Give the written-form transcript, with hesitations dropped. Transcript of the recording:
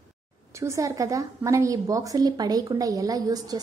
చూశారు కదా, మనం ఈ బాక్సుల్ని పడేయకుండా ఎలా యూస్